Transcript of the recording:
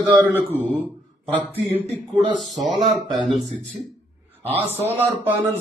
దారులకు ప్రతి ఇంటికి కూడా సోలార్ ప్యానెల్స్ ఇచ్చి ఆ సోలార్ ప్యానెల్స్.